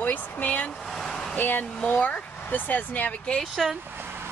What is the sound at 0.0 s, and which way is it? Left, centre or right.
Vehicle, left.